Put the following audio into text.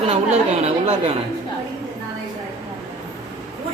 உள்ள இருக்காங்கண்ணா, உள்ள இருக்காங்கண்ணா.